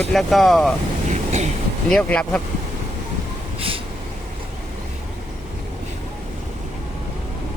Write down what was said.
แล้วก็ เลี้ยวกลับครับ